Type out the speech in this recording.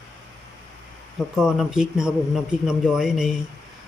แล้วก็น้ำพริกนะครับผมน้ำพริกน้ำย้อยใน